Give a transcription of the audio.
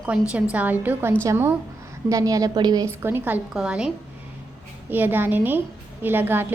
కొంచెం సాల్ట్, కొంచెము ధనియాల పొడి వేసుకొని కలుపుకోవాలి. ఇక దానిని ఇలా ఘాట్లు.